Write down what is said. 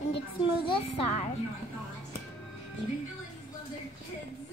And it's smooth this side. You know, I thought even villains love their kids.